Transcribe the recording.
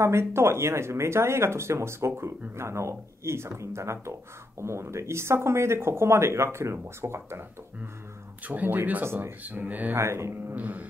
めとは言えないですけど、メジャー映画としてもすごく、いい作品だなと思うので、一作目でここまで描けるのもすごかったなと。長編デビュー作なんですよね。はい。